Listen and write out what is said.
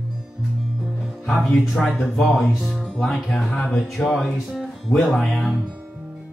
Have you tried the voice like I have a choice? Will I am.